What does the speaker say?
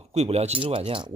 贵不了几十块钱。